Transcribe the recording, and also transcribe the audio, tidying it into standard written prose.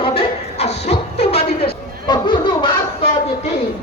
হবে আর সত্যবাদীদের।